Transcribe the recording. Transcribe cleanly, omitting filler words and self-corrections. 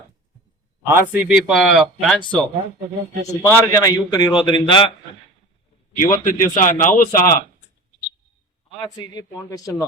RCB fans ಸುಮಾರು ಜನ ಯುವಕರು ಇರೋದ್ರಿಂದ ಇವತ್ತು ದಿವಸ ನಾವು ಸಹ RCB foundation.